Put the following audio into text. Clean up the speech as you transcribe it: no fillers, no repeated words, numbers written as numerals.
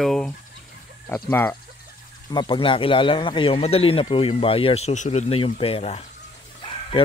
At mapag nakilala na kayo, madali na po yung buyer, susunod na yung pera. Pero